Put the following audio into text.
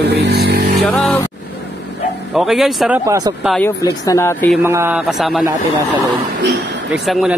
Bridge. Shout out! Okay guys, tara, pasok tayo. Flex na natin yung mga kasama natin nasa loob. Flex lang muna.